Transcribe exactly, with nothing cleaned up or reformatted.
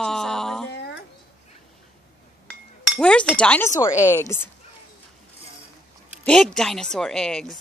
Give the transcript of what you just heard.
Where's the dinosaur eggs? Big dinosaur eggs.